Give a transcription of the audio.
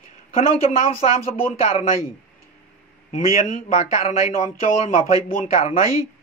ក្នុងចំណោម34ករណី មានបាទករណីនាំចូល24ករណី។